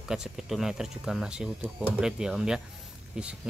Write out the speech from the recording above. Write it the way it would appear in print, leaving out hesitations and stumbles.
Speedometer juga masih utuh komplit ya Om ya. Fisiknya.